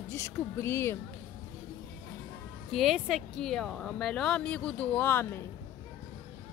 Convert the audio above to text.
Descobri que esse aqui, ó, é o melhor amigo do homem.